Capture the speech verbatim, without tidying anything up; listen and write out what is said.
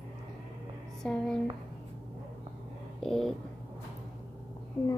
seven, eight, nine.